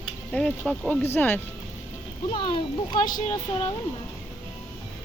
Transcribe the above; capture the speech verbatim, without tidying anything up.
Evet bak o güzel. Bunu bu kaç lira soralım mı?